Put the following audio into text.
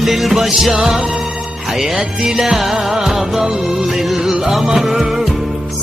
البشر حياتي لا ضل القمر.